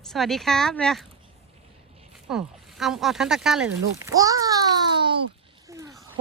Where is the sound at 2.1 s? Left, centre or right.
Centre.